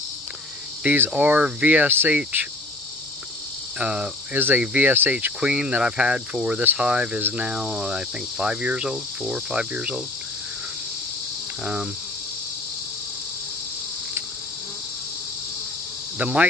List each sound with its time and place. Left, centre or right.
0.8 s speech: right
3.7 s cricket: centre
4.4 s speech: right
5.1 s speech: centre
11.6 s speech: centre
16.2 s speech: centre